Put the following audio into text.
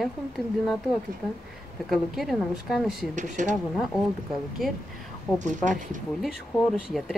Έχουν την δυνατότητα τα καλοκαίρια να βοσκάνε σε δροσερά βουνά όλο το καλοκαίρι, όπου υπάρχει πολύς χώρος για.